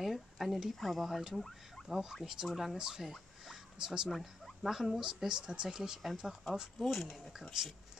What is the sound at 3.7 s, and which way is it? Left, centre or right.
Speech, centre.